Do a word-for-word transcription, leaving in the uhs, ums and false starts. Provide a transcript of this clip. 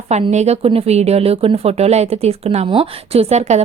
ఫన్నీగా కొన్ని వీడియోలు, కొన్ని ఫోటోలు అయితే తీసుకున్నాము. చూసారు కదా.